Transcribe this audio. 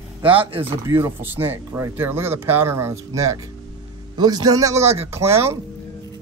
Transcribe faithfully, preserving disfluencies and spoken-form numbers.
That is a beautiful snake right there. Look at the pattern on his neck. It looks, doesn't that look like a clown?